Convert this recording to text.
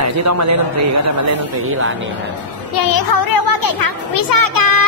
ที่ต้องมาเล่นดนตรีก็จะมาเล่นดนตรีที่ร้านนี้ฮะ อย่างนี้เขาเรียกว่าเก่งทางวิชาการ